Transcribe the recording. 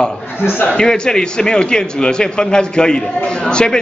因为这里是没有电阻的，所以分开是可以的，所以变。